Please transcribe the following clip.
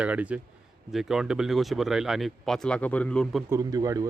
या गाडीचे, जे की on table negotiable राहील आणि 5 लाखापर्यंत लोन पण करून देऊ गाडीवर.